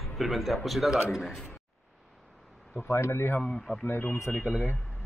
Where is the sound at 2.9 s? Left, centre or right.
Left.